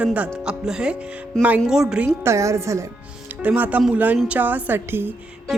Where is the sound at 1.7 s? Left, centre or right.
Centre.